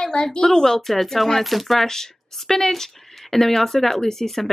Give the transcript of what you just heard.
Little wilted, so I wanted some fresh spinach. And then we also got Lucy some